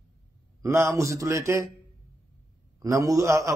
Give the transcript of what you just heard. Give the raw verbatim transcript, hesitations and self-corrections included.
Na msituletee na mu, a, a,